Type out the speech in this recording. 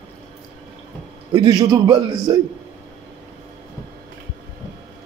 ايدي شفتوا بتبقلل إزاي؟